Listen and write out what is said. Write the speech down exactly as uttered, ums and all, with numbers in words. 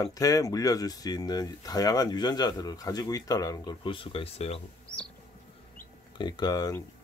한테 물려줄 수 있는 다양한 유전자들을 가지고 있다라는 걸 볼 수가 있어요. 그러니까.